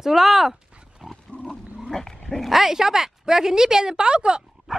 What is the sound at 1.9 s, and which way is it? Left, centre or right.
Speech, centre.